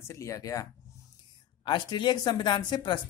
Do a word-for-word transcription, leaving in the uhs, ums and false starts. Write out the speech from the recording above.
से लिया गया। ऑस्ट्रेलिया के संविधान से।